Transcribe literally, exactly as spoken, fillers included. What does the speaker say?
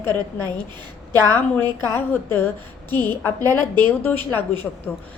करत नाही. त्यामुळे काय होतं की आपल्याला देवदोष लागू शकतो.